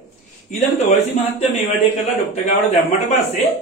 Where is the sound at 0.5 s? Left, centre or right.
Left.